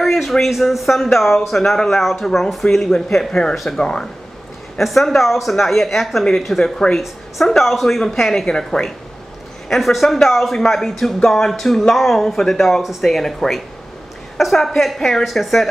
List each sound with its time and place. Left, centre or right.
0.0 s speech: centre
4.7 s speech: centre
6.6 s speech: centre
7.0 s speech: centre